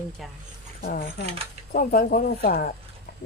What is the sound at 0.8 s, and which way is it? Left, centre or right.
A woman's voice, left.